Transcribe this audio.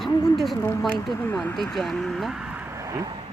한 군데서 너무 많이 뜯으면 안 되지 않나? 응?